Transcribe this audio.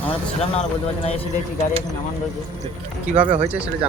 আমরা তো ছিলাম না, আমরা বলতে পারছি না। এসে দেখছি গাড়ি এখানে নামানো রয়েছে। কিভাবে হয়েছে সেটা জানা।